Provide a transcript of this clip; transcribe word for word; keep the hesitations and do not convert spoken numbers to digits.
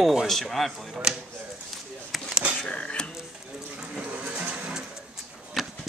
Question when I played him. Sure.